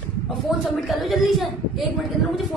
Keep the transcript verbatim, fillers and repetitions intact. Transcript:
और phone submit कर लो जल्दी से, एक मिनट के अंदर मुझे फोन।